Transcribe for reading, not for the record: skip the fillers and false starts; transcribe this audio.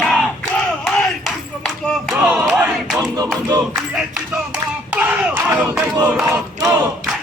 জয় বঙ্গবন্ধু, জয় বঙ্গবন্ধু। দিয়েছি তো রক্ত, আরো দেব রক্ত।